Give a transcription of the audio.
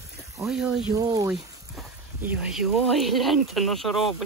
Ой-ой-ой. Ой-ой, гляньте, ну що робить.